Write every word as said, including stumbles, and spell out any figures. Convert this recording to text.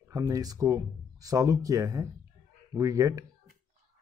हमने इसको सॉल्व किया है, we get.